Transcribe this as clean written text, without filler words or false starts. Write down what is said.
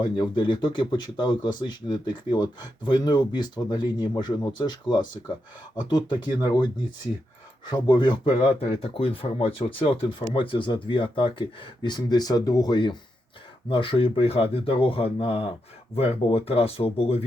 В Делі. Тільки почитали класичні детективи, от "Двойное убийство на лінії Мажино", це ж класика. А тут такі народні ці шабові оператори, таку інформацію. Це от інформація за дві атаки 82-ї нашої бригади. Дорога на Вербово трасу.